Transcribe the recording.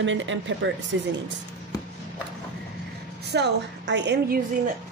Lemon and pepper seasonings. So I am using